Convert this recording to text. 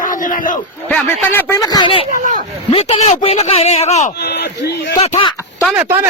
ဟဲ့ မင်း သေနတ်ပေးမကိုင်နဲ့။ မင်း သေနတ်ပေးမကိုင်နဲ့ အကောင်။ သွားထ သွားမယ် သွားမယ်။